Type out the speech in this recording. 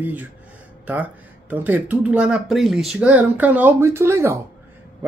Vídeo, tá? Então tem tudo lá na playlist. Galera, é um canal muito legal.